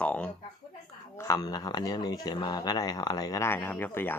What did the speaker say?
2คำนะครับ อันนี้นักเรียนเขียนมาก็ได้ครับ อะไรก็ได้นะครับ ยกตัวอย่าง